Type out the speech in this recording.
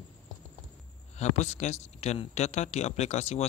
Hapus cache dan data di aplikasi.